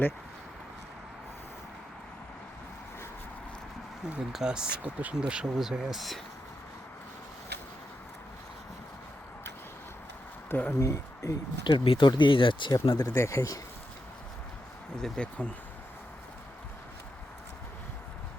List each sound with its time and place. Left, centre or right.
4.0 s speech: centre
10.5 s speech: left
11.6 s speech: left
12.7 s speech: left
13.1 s speech: left
14.9 s speech: centre